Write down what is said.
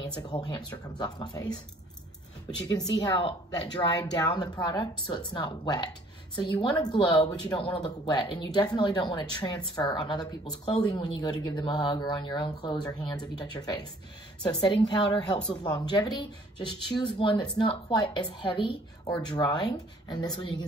It's like a whole hamster comes off my face. But you can see how that dried down the product so it's not wet. So you want to glow, but you don't want to look wet. And you definitely don't want to transfer on other people's clothing when you go to give them a hug or on your own clothes or hands if you touch your face. So setting powder helps with longevity. Just choose one that's not quite as heavy or drying. And this one you can